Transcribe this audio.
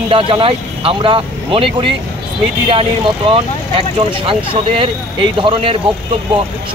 নিন্দা জানাই। আমরা মনে করি স্মৃতি ইরানির মতন একজন সাংসদের এই ধরনের বক্তব্য।